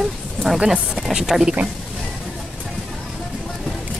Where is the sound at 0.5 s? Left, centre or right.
Centre.